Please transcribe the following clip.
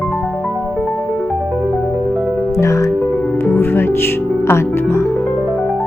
நான் பூர்வஜ் ஆத்மா.